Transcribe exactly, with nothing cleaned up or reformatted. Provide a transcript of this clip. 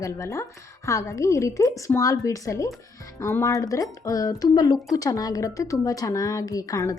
ಆಗಲ್ವಲ್ಲ, ಹಾಗಾಗಿ ಈ ರೀತಿ ಸ್ಮಾಲ್ ಬೀಡ್ಸಲ್ಲಿ ಮಾಡಿದ್ರೆ ತುಂಬ ಲುಕ್ಕು ಚೆನ್ನಾಗಿರುತ್ತೆ, ತುಂಬ ಚೆನ್ನಾಗಿ ಕಾಣುತ್ತೆ.